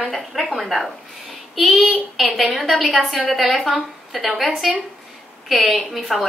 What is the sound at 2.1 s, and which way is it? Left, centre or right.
A woman's voice, centre.